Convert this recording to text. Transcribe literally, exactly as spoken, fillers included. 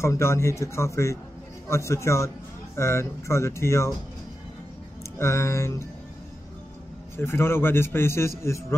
Come down here to Cafe Atsuchan and try the tea out. And if you don't know where this place is, it's